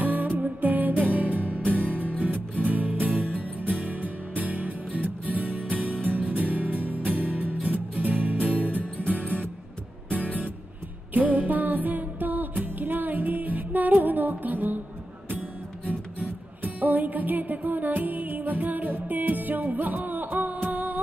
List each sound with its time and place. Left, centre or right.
0.0 s music: right
1.7 s music: left
2.6 s music: right
9.2 s music: left
11.1 s music: right
16.2 s music: right